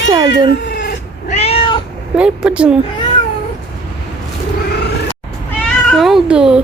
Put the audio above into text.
Geldin. Merhaba canım. Ne oldu?